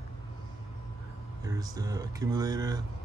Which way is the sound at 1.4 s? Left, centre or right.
Centre.